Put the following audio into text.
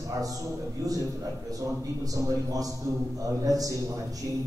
Are so abusive, like so on people, somebody wants to, let's say, want to change.